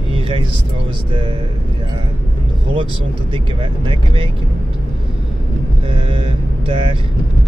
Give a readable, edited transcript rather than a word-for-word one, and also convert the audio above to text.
Hier rechts is trouwens in de volksmond de Dikke Nekkenwijk genoemd. Daar.